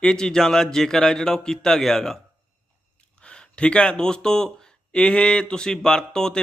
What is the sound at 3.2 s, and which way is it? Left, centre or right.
Speech, left.